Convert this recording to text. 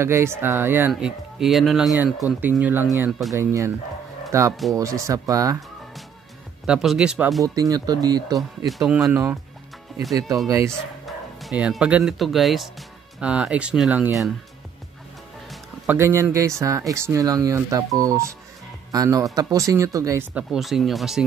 Guys, yan, i-ano lang yan, continue lang yan pag ganyan. Tapos isa pa. Tapos guys, paabutin nyo to dito. Itong ano, ito guys. Ayan, pag ganito guys, X nyo lang yan. Pag ganyan guys ha, X nyo lang yun. Tapos ano, tapusin nyo to guys, tapusin nyo kasi.